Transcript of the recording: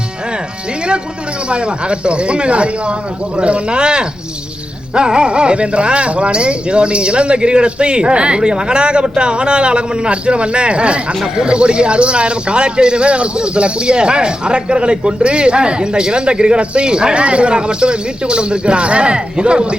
நீங்களே கொடுத்து விடுங்கள் மாயவா. ஆகட்டும். உண்மைதான். தேவேந்திரா பகவானே, இதோ நீ இழந்த கிரீடத்தை உன்னுடைய மகனாகப்பட்ட ஆனால் அழகமன்னன் அர்ஜுன மன்னன் அந்த 3,60,000 காலக்கேதினமே அவர் சொல்லக்கூடிய அரக்கர்களை கொன்று இந்த இழந்த கிரீடத்தை மட்டுமே மீட்டுக் கொண்டு வந்திருக்கிறார். இதோ.